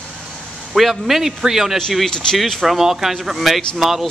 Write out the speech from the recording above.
We have many pre-owned SUVs to choose from, all kinds of different makes, models,